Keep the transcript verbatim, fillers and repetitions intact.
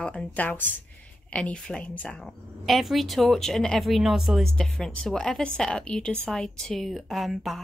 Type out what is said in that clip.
And douse any flames out. Every torch and every nozzle is different, so whatever setup you decide to um, buy,